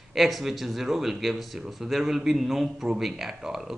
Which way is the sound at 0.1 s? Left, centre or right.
Centre.